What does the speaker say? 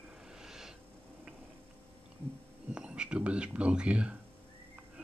One stood with this bloke here.